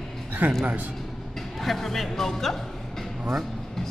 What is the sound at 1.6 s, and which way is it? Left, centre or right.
Speech, centre.